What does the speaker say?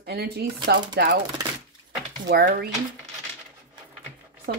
Energy, self-doubt, worry. So